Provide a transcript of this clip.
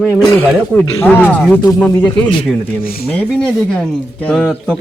અમે નહીં ભાળ્યો કોઈ દિવસ યુટ્યુબમાં બીજે કઈ દેખ્યું નથી અમે. મેં भी नहीं देखा। તો.